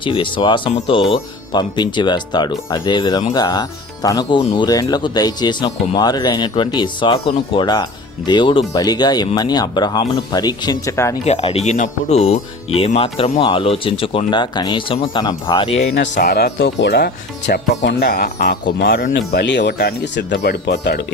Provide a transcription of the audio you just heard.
విశ్వాసముతో పంపించి వేస్తాడు. అదే విధముగా తనకు నూరేండ్లకు దయచేసిన కుమారుడైనటువంటి ఇస్సాకును కూడా దేవుడు బలిగా ఇమ్మని అబ్రహామును పరీక్షించటానికి అడిగినప్పుడు ఏమాత్రము ఆలోచించకుండా, కనీసము తన భార్య అయిన సారాతో కూడా చెప్పకుండా ఆ కుమారుణ్ణి బలి ఇవ్వటానికి సిద్ధపడిపోతాడు.